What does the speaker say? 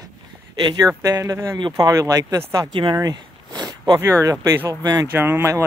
If you're a fan of him, you'll probably like this documentary. Or if you're a baseball fan, generally might like.